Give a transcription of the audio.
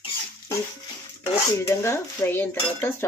ఈ పోపు ఈ విధంగా ఫ్రై అయిన తర్వాత స్టవ్